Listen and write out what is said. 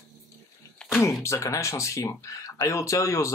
Boom! The connection scheme. I will tell you.